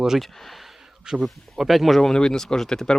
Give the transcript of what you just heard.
Ложить. Щоб опять, може, вам не видно, скажете. Тепер.